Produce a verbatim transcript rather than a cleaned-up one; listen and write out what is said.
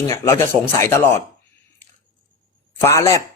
อ่ะเราจะสงสัยตลอด ฟ้าแลบ